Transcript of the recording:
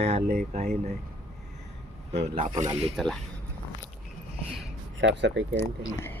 आले काही नाही. म्हणलं आपण आलो, चला. साफसफाई केली त्यांनी.